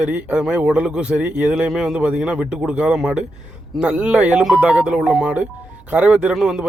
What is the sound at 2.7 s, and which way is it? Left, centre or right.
A man's voice, right.